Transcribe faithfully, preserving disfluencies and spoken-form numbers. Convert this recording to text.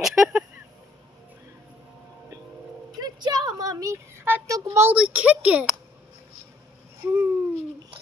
Good job, Mommy. I took about to kick it. Hmm.